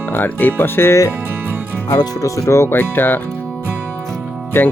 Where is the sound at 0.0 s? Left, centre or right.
Left.